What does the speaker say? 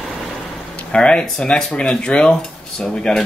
All right, so next we're gonna drill. So we got our